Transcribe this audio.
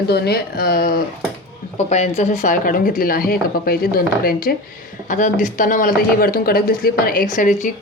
दोन्ही पपयांचं असं साल काढून घेतलेलं आहे, एका पपईचे दोन तुकड्यांचे. आता दिसताना मला तर ही वरतून कडक दिसली, पण एक साईडची.